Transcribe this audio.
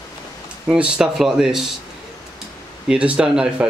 When it's stuff like this, you just don't know, folks.